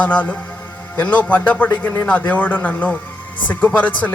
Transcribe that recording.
ఎన్నో పడ్డప్పటికీ నా దేవుడు నన్ను సిగ్గుపరచలేదు.